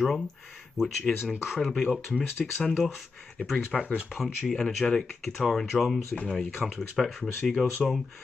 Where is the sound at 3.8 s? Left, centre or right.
Right.